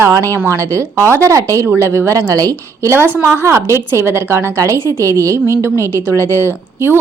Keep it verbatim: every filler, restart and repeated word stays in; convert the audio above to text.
ஆணையமானது ஆதார் அட்டையில் உள்ள விவரங்களை இலவசமாக அப்டேட் செய்வதற்கான கடைசி தேதியை மீண்டும் நீட்டித்துள்ளது. யூ.